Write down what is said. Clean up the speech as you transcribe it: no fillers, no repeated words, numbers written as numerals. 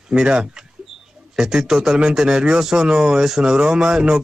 Mirá, estoy totalmente nervioso, no es una broma, no.